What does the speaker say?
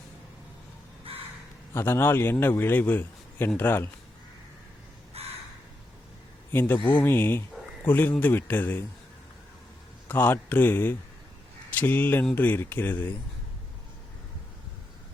அதனால் என்ன விளைவு என்றால், இந்த பூமி குளிர்ந்து விட்டது, காற்று சில்லென்று இருக்கிறது.